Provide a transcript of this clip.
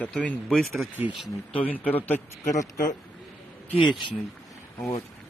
То він бистротечний, то він короткотечний. Вот.